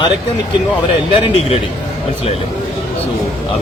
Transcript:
ആരൊക്കെ നിൽക്കുന്നു അവരെ എല്ലാവരും ഡിഗ്രേഡ് ചെയ്യും, മനസ്സിലായില്ലേ? സോ.